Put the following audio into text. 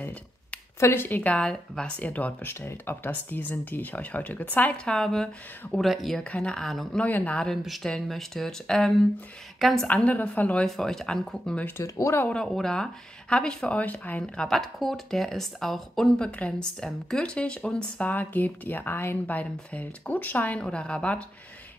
Völlig egal, was ihr dort bestellt, ob das die sind, die ich euch heute gezeigt habe oder ihr, keine Ahnung, neue Nadeln bestellen möchtet, ganz andere Verläufe euch angucken möchtet oder, habe ich für euch einen Rabattcode, der ist auch unbegrenzt gültig und zwar gebt ihr ein bei dem Feld Gutschein oder Rabatt.